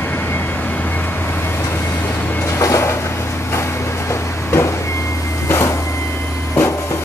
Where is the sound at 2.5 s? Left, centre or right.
Left.